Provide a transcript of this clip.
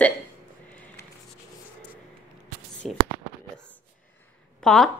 Sit. Let's see if I can do this. Paw.